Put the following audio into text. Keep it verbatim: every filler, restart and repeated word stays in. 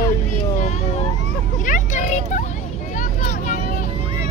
Mira el carrito.